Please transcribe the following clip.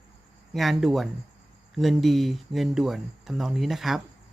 งานด่วน เงินดี เงินด่วนทำนองนี้นะครับ